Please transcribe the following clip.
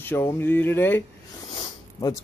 Show them to you today. Let's